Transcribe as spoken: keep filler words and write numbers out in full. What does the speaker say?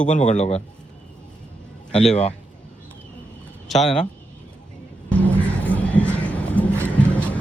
तू पण पकड लवकर. अरे वा, छान आहे ना?